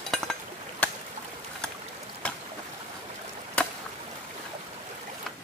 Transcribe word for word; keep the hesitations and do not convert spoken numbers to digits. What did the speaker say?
(no speech)